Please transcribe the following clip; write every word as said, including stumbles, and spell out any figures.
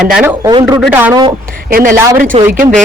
ബ്രാൻഡാണ്. On rooted ആണോ എന്ന് എല്ലാവരും ചോദിക്കും.